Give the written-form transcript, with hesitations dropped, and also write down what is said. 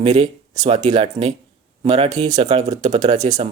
मिरे, स्वाती लाटणे, मराठी सकाळ वृत्तपत्राचे.